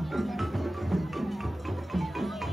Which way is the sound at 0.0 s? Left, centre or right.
Centre.